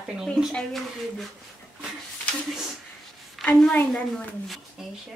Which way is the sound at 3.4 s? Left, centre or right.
Centre.